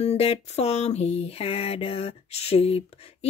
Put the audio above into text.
that farm he had a sheep.